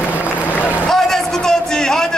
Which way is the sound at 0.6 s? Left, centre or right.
Left.